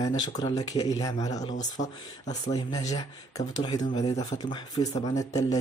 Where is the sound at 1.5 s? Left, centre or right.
Left.